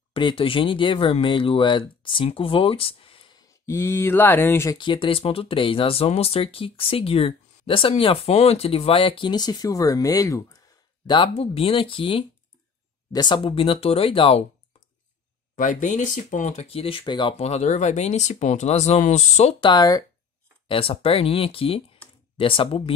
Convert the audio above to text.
Preto é GND, vermelho é 5 volts e laranja aqui é 3.3. Nós vamos ter que seguir. Dessa minha fonte, ele vai aqui nesse fio vermelho da bobina aqui, dessa bobina toroidal. Vai bem nesse ponto aqui, deixa eu pegar o apontador, vai bem nesse ponto. Nós vamos soltar essa perninha aqui dessa bobina.